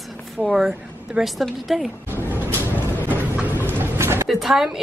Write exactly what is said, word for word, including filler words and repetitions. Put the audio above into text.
For the rest of the day. The time